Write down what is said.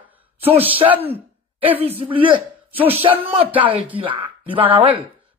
Se yon chèn envizib li ye. Se yon chèn mantal ki la. Li pa ka wè l.